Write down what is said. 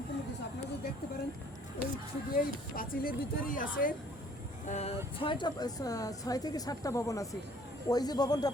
কিছু আপনারা যদি দেখতে পারেন, ওই শুধু এই পাঁচিলের ভিতরেই আছে 6 থেকে 7টা ভবন আছে। ওই যে ভবনটা।